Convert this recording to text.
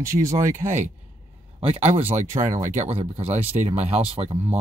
And she's like, hey, like, I was like trying to like get with her because I stayed in my house for like a month.